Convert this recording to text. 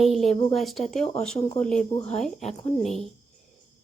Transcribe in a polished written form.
এই লেবু গাছটাতেও অসংখ্য লেবু হয়, এখন নেই।